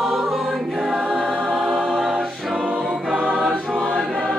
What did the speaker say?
Plunge šalta žole.